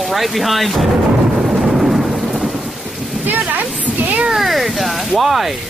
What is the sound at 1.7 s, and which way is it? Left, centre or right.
Thunder, centre.